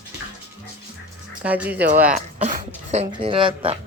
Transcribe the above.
가지 좋아. 성질났다.